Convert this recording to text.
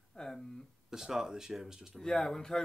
The start of this year was just a when